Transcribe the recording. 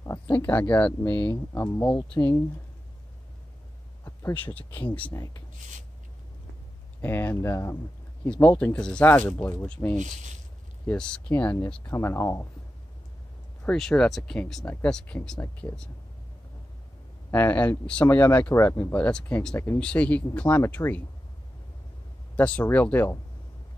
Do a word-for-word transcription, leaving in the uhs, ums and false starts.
I think I got me a molting, I'm pretty sure it's a king snake. And um, he's molting 'cause his eyes are blue, which means his skin is coming off. Pretty sure that's a king snake. That's a king snake, kids. And, and some of y'all may correct me, but that's a king snake. And you see he can climb a tree. That's the real deal.